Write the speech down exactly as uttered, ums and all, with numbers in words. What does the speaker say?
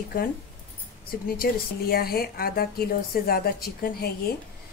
Chicken signature लिया है, आधा किलो से ज़्यादा चिकन है ये।